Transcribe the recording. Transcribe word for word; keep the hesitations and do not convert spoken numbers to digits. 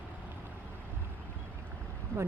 บ่